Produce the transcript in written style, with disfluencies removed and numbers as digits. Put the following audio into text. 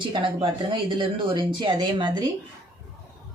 கணக்கு பார்த்துருங்க. இதிலிருந்து 1 இன்ச்சு, அதே மாதிரி.